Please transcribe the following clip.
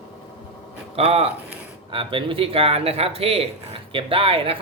ก็ เป็นวิธีการนะครับที่เก็บได้นะครับ